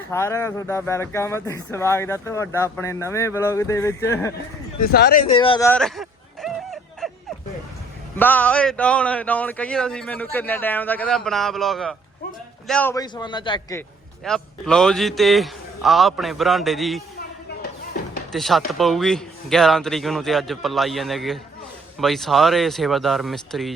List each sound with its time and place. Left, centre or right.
0.1 s speech: centre
4.8 s speech: left
5.3 s a sound: centre
8.1 s a man's voice: centre
14.3 s a man's voice: centre
18.3 s a man's voice: centre